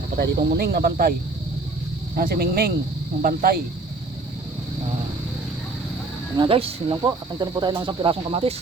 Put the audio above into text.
Patay ditong muning na bantay. Yan si Mingming, ng bantay. Yan nga guys, yun lang po. At nagtanim po tayo ng isang pirasong kamatis.